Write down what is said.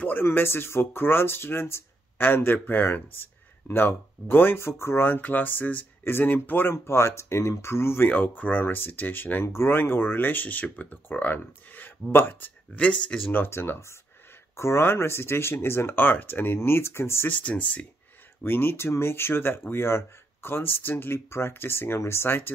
Important message for Quran students and their parents. Now, going for Quran classes is an important part in improving our Quran recitation and growing our relationship with the Quran. But this is not enough. Quran recitation is an art and it needs consistency. We need to make sure that we are constantly practicing and reciting.